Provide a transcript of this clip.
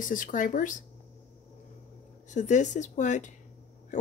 Subscribers. So this is what her